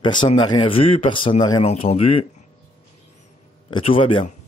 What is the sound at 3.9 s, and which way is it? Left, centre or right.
Speech, left.